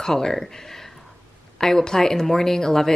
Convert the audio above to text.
color. I apply it in the morning. I love it.